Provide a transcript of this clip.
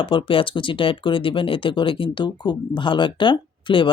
তারপর পেঁয়াজ কুচিটা অ্যাড করে দিবেন, এতে করে কিন্তু খুব ভালো একটা ফ্লেভার।